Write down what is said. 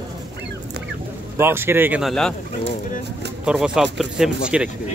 Багыш керек экен али, а? Торго салып туруп семиртиш керек.